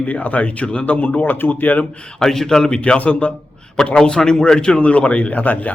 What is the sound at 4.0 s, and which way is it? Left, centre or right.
Speech, centre.